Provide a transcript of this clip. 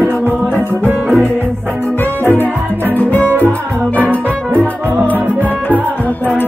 El amor es pureza, si a alguien lo amas, el amor te atrapa.